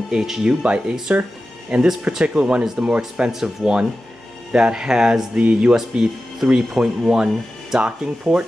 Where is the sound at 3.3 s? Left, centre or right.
Centre.